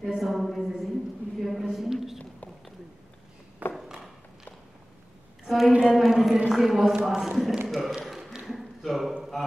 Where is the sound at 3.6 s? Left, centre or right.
Right.